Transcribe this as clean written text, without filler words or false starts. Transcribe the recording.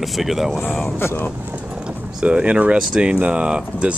To figure that one out. So it's an interesting design.